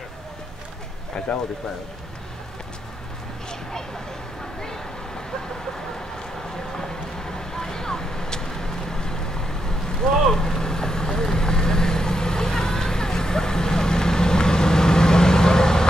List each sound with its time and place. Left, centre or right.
6.7 s vehicle: centre